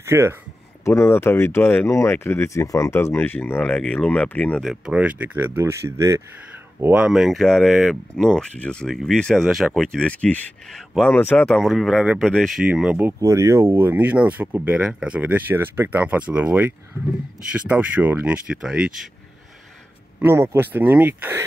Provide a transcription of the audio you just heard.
Că până data viitoare nu mai credeți în fantasme și în alea, că e lumea plină de proști, de creduli și de oameni care, nu știu ce să zic, visează așa cu ochii deschiși. V-am lăsat, am vorbit prea repede și mă bucur. Eu nici n-am făcut bere, ca să vedeți ce respect am față de voi. Și stau și eu liniștit aici. Nu mă costă nimic.